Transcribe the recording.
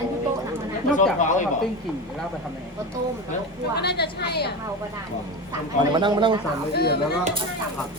นอกจากเขามาปิ้งกินแล้วไปทำยังไง ก็ต้มแล้วก็คั่ว ก็น่าจะใช่อ่ะ กะเพราก็ได้ มานั่งมานั่ง สับละเอียดแล้วก็ผัด